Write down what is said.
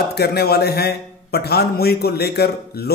बात करने वाले हैं पठान मूवी को लेकर।